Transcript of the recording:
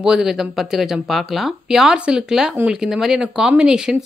9 கஜம் 10 கஜம் பார்க்கலாம். பியூர் சில்கில் உங்களுக்கு இந்த மாதிரியான காம்பினேஷன்ஸ்.